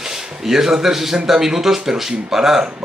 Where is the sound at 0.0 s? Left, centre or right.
Centre.